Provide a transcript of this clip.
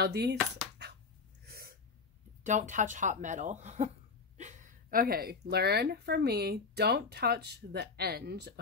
Now these, don't touch hot metal. Okay, learn from me, don't touch the end.